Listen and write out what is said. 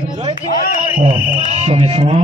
ସମୟ।